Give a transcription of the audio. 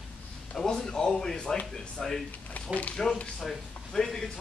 I wasn't always like this. I told jokes, I played the guitar.